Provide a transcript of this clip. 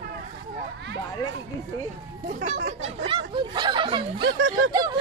Balik iki sih.